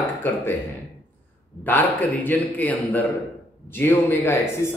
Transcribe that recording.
करते हैं, dark region के अंदर जे ओमेगा एक्सिस।